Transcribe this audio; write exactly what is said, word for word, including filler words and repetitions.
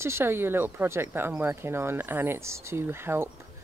To show you a little project that I'm working on, and it's to help.